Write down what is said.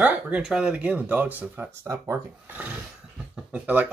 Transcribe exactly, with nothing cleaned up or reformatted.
All right, we're gonna try that again. The dogs have stopped barking. They're like,